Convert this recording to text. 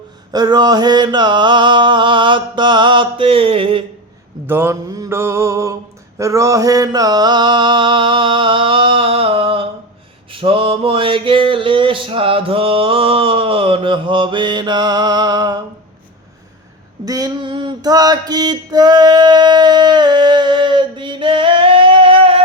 রহে না, তাতে দণ্ড রহে না। সময় গেলে সাধন হবে না। দিন থাকিতে দিনে।